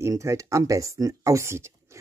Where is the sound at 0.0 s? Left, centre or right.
Right.